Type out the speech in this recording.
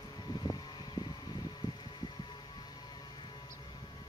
(no speech)